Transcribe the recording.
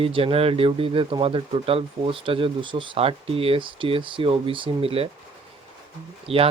General ডিউটিতে তোমাদের total post আছে 260টি, ST, SC, OBC মিলে।